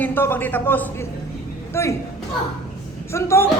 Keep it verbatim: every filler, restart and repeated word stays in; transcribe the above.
Hinto pag di tapos. Toy! Suntok!